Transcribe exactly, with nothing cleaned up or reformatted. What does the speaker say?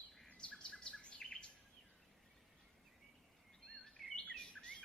(no speech)